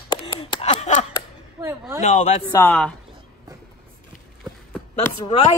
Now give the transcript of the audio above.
Wait, what? No, that's right.